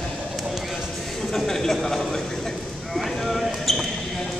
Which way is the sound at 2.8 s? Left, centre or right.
Centre.